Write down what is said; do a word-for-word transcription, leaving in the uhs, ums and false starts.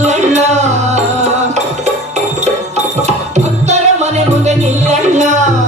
ಅಣ್ಣ, ಭಕ್ತರ ಮನೆ ಮುಂದೆ ನಿಲ್ಲಣ್ಣ.